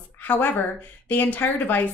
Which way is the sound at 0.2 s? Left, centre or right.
Left.